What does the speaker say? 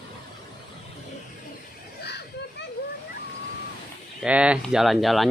Oke, jalan-jalan.